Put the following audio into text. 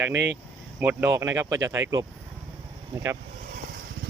จากนี้หมดดอกนะครับก็จะไถกลบ นะครับ